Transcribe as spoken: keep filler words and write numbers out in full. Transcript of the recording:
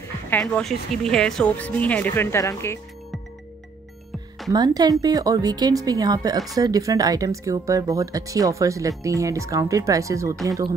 Hand washes की भी है, सोप्स भी हैं डिफरेंट तरह के। मंथ एंड पे और वीकेंड्स पे यहाँ पे अक्सर डिफरेंट आइटम्स के ऊपर बहुत अच्छी ऑफर्स लगती हैं, डिस्काउंटेड प्राइसेस होती हैं, तो।